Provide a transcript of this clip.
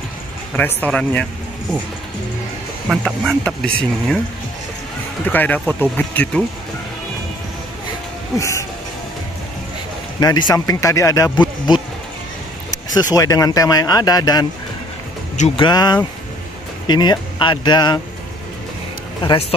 Restorannya. Mantap-mantap di sini ya. Itu kayak ada foto booth gitu. Nah, di samping tadi ada booth-booth sesuai dengan tema yang ada, dan juga ini ada restoran.